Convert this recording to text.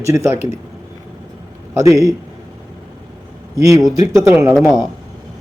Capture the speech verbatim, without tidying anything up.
తాకింది. అది ఈ ఉద్రిక్తతల నడుమ.